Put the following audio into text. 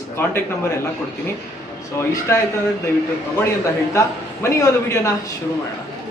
Contact number ಎಲ್ಲ ಕೊಡ್ತೀನಿ. So ಇಷ್ಟ ಆಯ್ತು ಅಂದರೆ ದಯವಿಟ್ಟು ತಗೊಳ್ಳಿ ಅಂತ ಹೇಳ್ತಾ ಬನ್ನಿ, ಒಂದು ವಿಡಿಯೋನ ಶುರು ಮಾಡೋಣ.